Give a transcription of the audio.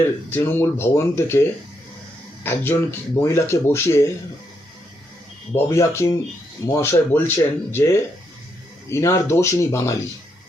তৃণমূল ভবন থেকে একজন মহিলাকে বসিয়ে ববি হাকিম মহাশয় বলছেন যে ইনার দোষ, ইনি বাঙালি।